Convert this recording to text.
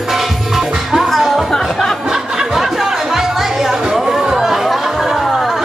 Uh-oh. Watch out, I might let you.